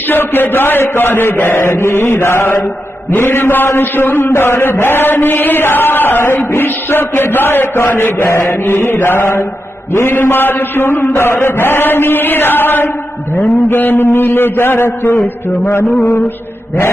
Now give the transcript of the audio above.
বিশ্বকে জয় করে জ্ঞানীরাই, নির্মল সুন্দর ধ্যানীরাই। বিশ্বকে জয় করে জ্ঞানীরাই, নির্মল সুন্দর ধ্যানীরাই। ধ্যান জ্ঞান মিলে যারা শ্রেষ্ঠ মানুষ।